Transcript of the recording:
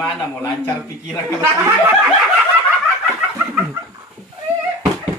Mana mau lancar pikiran kalau.